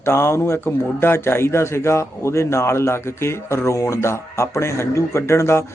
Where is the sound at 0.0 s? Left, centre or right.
Left.